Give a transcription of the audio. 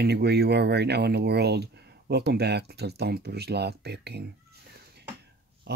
Anywhere you are right now in the world, welcome back to Thumper's Lockpicking.